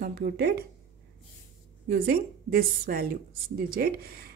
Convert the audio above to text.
Computed using this value digit.